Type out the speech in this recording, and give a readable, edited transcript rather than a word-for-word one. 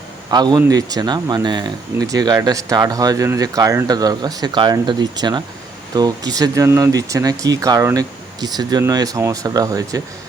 আগুন দিচ্ছে না, মানে যে গাড়িটা স্টার্ট হওয়ার জন্য যে কারেন্টটা দরকার সে কারেন্টটা দিচ্ছে না। তো কিসের জন্য দিচ্ছে না, কী কারণে, কিসের জন্য এই সমস্যাটা হয়েছে?